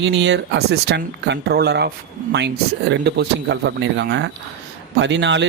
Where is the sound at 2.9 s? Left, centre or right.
Right.